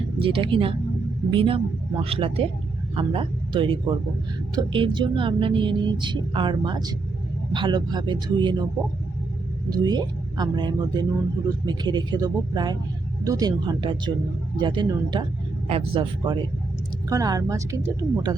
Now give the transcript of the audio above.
যেটা কিনা বিনা মশলাতে আমরা তৈরি করব। তো এর জন্য আমরা নিয়ে নিয়েছি আর মাছ, ভালোভাবে ধুয়ে নেব। ধুয়ে আমরা এর মধ্যে নুন হলুদ মেখে রেখে দেবো প্রায় 2-3 ঘন্টার জন্য, যাতে নুনটা অ্যাবজর্ব করে। কারণ আর মাছ কিন্তু একটু মোটা।